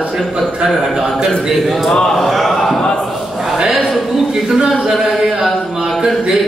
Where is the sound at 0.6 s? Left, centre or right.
Centre.